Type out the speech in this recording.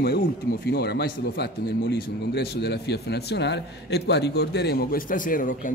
E ultimo finora mai stato fatto nel Molise un congresso della FIAF nazionale, e qua ricorderemo questa sera Rocca.